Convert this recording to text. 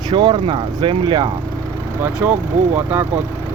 Чорна земля. Бачок був отак от.